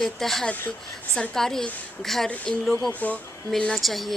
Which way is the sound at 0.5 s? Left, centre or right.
Left.